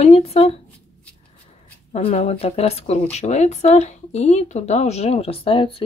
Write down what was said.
Она вот так раскручивается, и туда уже бросаются.